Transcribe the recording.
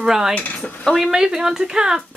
Right, are we moving on to camp?